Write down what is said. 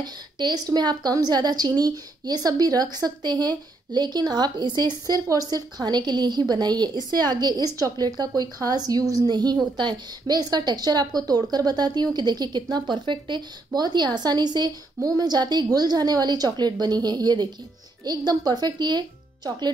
Test में आप कम ज़्यादा चीनी ये सब भी रख सकते हैं, लेकिन आप इसे सिर्फ और सिर्फ खाने के लिए ही बनाइए। इससे आगे इस चॉकलेट का कोई ख़ास यूज़ नहीं होता है। मैं इसका टेक्सचर आपको तोड़कर बताती हूँ कि देखिए कितना परफेक्ट है, बहुत ही आसानी से मुंह में जाते ही घुल जाने वाली चॉकलेट बनी है। ये देखिए एकदम परफेक्ट ये चॉकलेट।